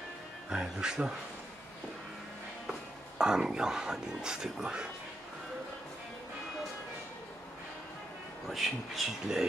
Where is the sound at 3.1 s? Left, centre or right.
Centre.